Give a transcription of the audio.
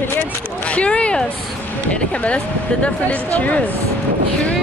Curious. Ja, det kan man også. Det er derfor lidt curious. Curious.